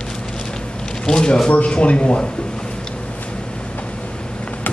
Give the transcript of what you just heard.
Verse 21.